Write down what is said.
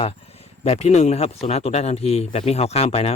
แบบที่หนึ่งนะครับ ส่งน้ำตกได้ทันที แบบนี้เราข้ามไปนะ